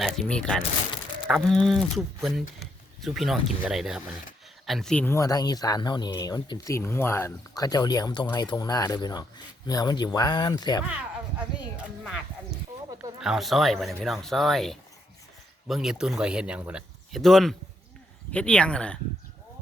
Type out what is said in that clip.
อาจสิมีการ ตำซุปเพิ่น ซุปพี่น้องกินก็ได้เด้อครับอันนี้ อันซีนงัวทางอีสานเฮานี่มันเป็นซีนงัวเขาเจ้าเลี้ยงมันตรงไร่ตรงหน้าเด้อพี่น้องเนื้อมันสิหวานแซ่บ อันนี้อันหมากอันโอ้ไปต้น เอาซอยบัดนี้พี่น้องซอย เบิ่งเฮ็ดตุนก่อยเฮ็ดหยังพุ่นน่ะเฮ็ดตุน เฮ็ดอีหยังอะน่ะ